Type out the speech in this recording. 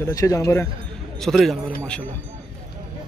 अच्छे जानवर हैं, सुथरे जानवर हैं माशाल्लाह।